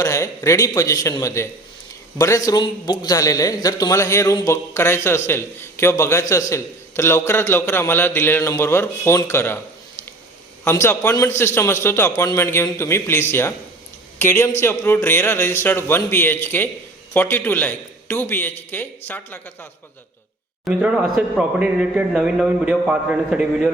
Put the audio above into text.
आहे रेडी पोझिशनमध्ये. बरेच room book झालेले आहे. जर तुम्हाला हे रूम बुक करायचं असेल किंवा बघायचं असेल तर लवकरात लवकर आम्हाला दिलेल्या नंबरवर फोन करा. आमचा अपॉइंटमेंट सिस्टम असतो, तो अपॉइंटमेंट घेऊन तुम्ही प्लीज या. KDMC approved, RERA registered 1 BHK 42 lakh, 2 BHK 60 लाखाचा आसपास जातो. मित्रांनो, असेच प्रॉपर्टी रिलेटेड नवीन नवीन व्हिडिओ पाहत राहण्यासाठी व्हिडिओ.